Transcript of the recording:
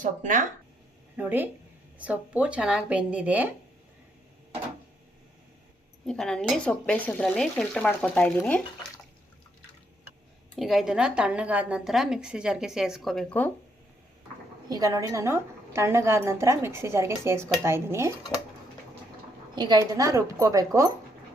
ಸೊಪ್ಪನ್ನ ನೋಡಿ, ಸೊಪ್ಪು ಚೆನ್ನಾಗಿ ಬೆಂದಿದೆ. ಈಗ ನಾನಿಲ್ಲಿ ಸೊಪ್ಪು ಬೇಯಿಸೋದ್ರಲ್ಲಿ ಫಿಲ್ಟರ್ ಮಾಡ್ಕೊತಾ ಇದ್ದೀನಿ. ಈಗ ಇದನ್ನು ತಣ್ಣಗಾದ ನಂತರ ಮಿಕ್ಸಿ ಜಾರ್ಗೆ ಸೇರಿಸ್ಕೋಬೇಕು. ಈಗ ನೋಡಿ, ನಾನು ತಣ್ಣಗಾದ ನಂತರ ಮಿಕ್ಸಿ ಜಾರ್ಗೆ ಸೇರಿಸ್ಕೊತಾ ಇದ್ದೀನಿ. ಈಗ ಇದನ್ನು ರುಬ್ಕೋಬೇಕು.